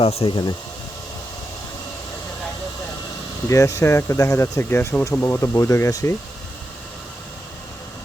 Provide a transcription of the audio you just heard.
আছে এখানে। গ্যাসে একটা দেখা যাচ্ছে, গ্যাস সম্ভবত বৈধ গ্যাসই।